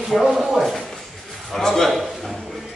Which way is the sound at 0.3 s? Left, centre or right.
Centre.